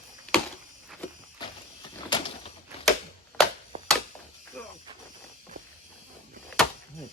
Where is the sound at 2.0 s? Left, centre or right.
Left.